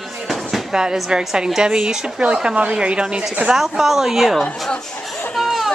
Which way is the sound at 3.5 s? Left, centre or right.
Centre.